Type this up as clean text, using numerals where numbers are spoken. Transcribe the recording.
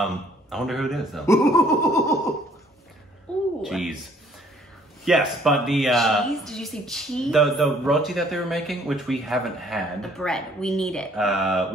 I wonder who it is though. Ooh. Cheese. Yes, but the cheese? Did you say cheese? The roti that they were making, which we haven't had. The bread. We need it.